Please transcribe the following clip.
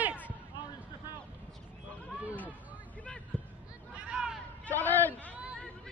Challenge!